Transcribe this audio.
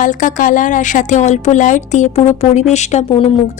হালকা কালার আর সাথে অল্প লাইট দিয়ে পুরো পরিবেশটা মনোমুগ্ধ।